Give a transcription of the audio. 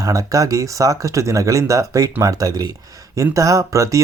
ಹಣಕ್ಕಾಗಿ ಸಾಕಷ್ಟು ದಿನಗಳಿಂದ ವೆಯ್ಟ್ ಮಾಡ್ತಾ ಇದ್ರಿ. ಇಂತಹ ಪ್ರತಿ.